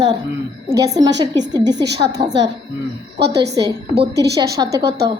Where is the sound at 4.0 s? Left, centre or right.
Right.